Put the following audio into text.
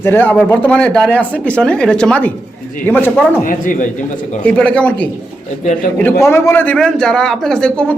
যেটা আবার বর্তমানে ডানে আছে পিছনে, এটা হচ্ছে মাদি। ডিম বাচ্চা করানো? হ্যাঁ জি ভাই, ডিম বাচ্চা করানো। এই পেয়ারটা কেমন কি? এই পেয়ারটা একটু কমে বলে দিবেন, যারা আপনার কাছ থেকে কবুতর।